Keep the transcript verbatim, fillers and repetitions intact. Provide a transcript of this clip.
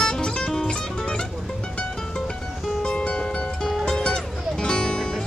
(no speech)